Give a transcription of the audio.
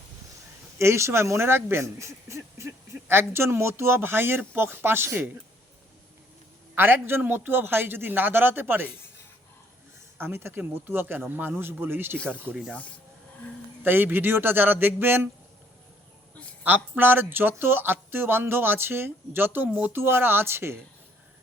এই সময় মনে রাখবেন, একজন মতুয়া ভাইয়ের পাশে আর একজন মতুয়া ভাই যদি না দাঁড়াতে পারে, আমি তাকে মতুয়া কেন, মানুষ বলেই স্বীকার করি না। তাই এই ভিডিওটা যারা দেখবেন, আপনার যত আত্মীয় বান্ধব আছে, যত মতুয়ারা আছে,